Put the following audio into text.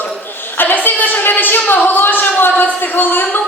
А для всіх наших глядачів ми оголошуємо 20-хвилинну.